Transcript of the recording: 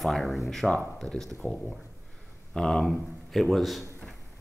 Firing a shot, that is the Cold War. It was.